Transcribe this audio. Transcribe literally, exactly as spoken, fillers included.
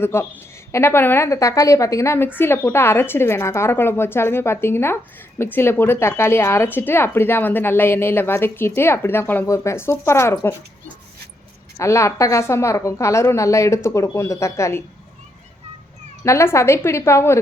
இருக்கும். என்ன பண்ணுவேன்னா, இந்த தக்காளியை பார்த்தீங்கன்னா மிக்சியில் போட்டு அரைச்சிடுவேன். நான் காரக்குழம்பு வச்சாலுமே பார்த்தீங்கன்னா மிக்சியில் போட்டு தக்காளியை அரைச்சிட்டு அப்படி தான் வந்து நல்லா எண்ணெயில் வதக்கிட்டு அப்படி தான் குழம்பு வைப்பேன். சூப்பராக இருக்கும், நல்லா அட்டகாசமாக இருக்கும். கலரும் நல்லா எடுத்து கொடுக்கும். இந்த தக்காளி நல்லா சதைப்பிடிப்பாகவும் இருக்கும்.